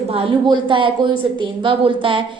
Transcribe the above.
भालू बोलता है, कोई उसे तेंदुआ बोलता है।